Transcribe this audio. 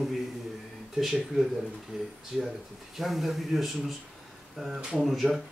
Bir teşekkür ederim diye ziyaret ettik. Hem de biliyorsunuz 10 Ocak.